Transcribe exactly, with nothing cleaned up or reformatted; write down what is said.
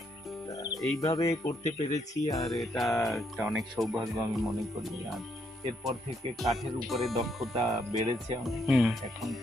তা এইভাবে করতে পেরেছি, আর এটা একটা অনেক সৌভাগ্য আমি মনে করি। আর এরপর থেকে কাঠের উপরে দক্ষতা বেড়েছে অনেক। হুম। এখন।